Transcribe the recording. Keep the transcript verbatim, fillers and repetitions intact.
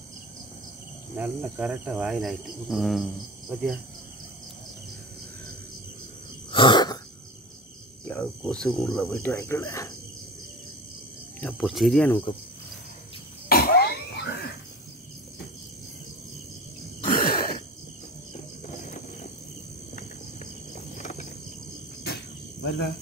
நல்லா கரெக்டாக வாயில் ஆகிட்டு. ம். பார்த்தியா? கொசு உள்ளே போயிட்டு வாய்க்கல. அப்போ சரியான உக்க. வருதா?